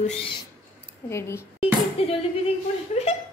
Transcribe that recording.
Ready. କେତେ ଜଲ୍ଦି ପିନ୍ଧିକି ପଳେଇବେ।